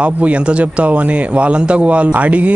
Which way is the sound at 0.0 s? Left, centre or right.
Right.